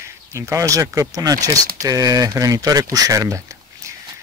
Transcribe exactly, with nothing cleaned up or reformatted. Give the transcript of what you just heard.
Din cauza că pun aceste hrănitoare cu șerbet.